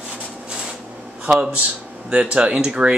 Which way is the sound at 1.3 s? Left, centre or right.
Right.